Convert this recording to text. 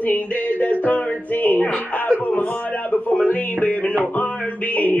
Days, that's quarantine. I put my heart out before my lean, baby, no R&B.